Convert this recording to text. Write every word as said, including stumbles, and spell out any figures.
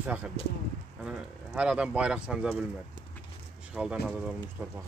Fəxrdir. Yəni hər adam bayraq sanca bilmir. İşğaldan azad olunmuş torpaqda.